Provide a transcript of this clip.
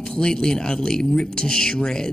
Completely and utterly ripped to shreds.